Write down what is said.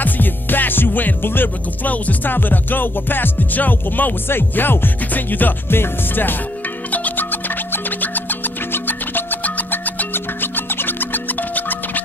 And bash you in with lyrical flows. It's time that I go. I pass the Joe or Mo and say yo. Continue the mini style.